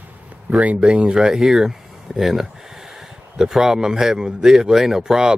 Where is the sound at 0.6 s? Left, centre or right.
Right.